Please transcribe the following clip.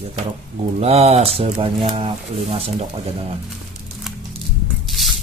Kita taruh gula sebanyak 5 sendok aja teman.